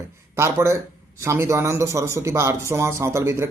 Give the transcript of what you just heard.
তারপরে স্বামী দয়ানন্দ সরস্বতী বা আর্য সমাজ সাঁওতাল বিদ্রোহের।